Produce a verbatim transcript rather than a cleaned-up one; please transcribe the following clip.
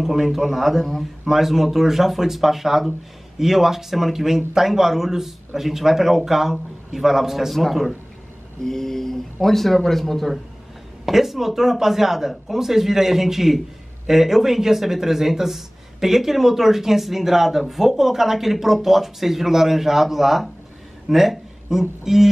Comentou nada, Uhum. Mas o motor já foi despachado e eu acho que semana que vem tá em Guarulhos, a gente vai pegar o carro e vai lá buscar esse motor. E onde você vai pôr esse motor? Esse motor, rapaziada, como vocês viram aí, a gente... É, eu vendi a C B trezentos, peguei aquele motor de quinhentas cilindradas, vou colocar naquele protótipo que vocês viram laranjado lá, né? E, e